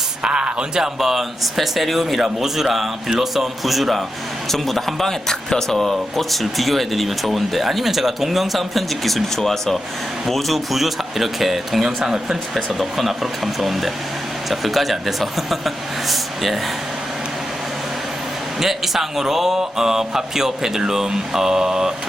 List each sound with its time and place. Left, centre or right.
0.2 s speech: right
0.8 s speech: centre
12.8 s speech: centre
18.6 s speech: centre